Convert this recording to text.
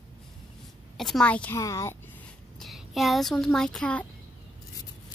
It's my cat. Yeah, this one's my cat.